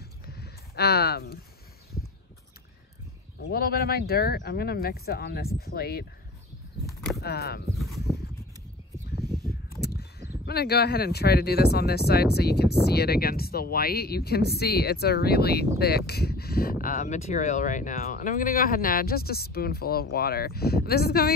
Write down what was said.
A little bit of my dirt, I'm gonna mix it on this plate. I'm gonna go ahead and try to do this on this side so you can see it against the white. You can see it's a really thick material right now. And I'm gonna go ahead and add just a spoonful of water. And this is gonna be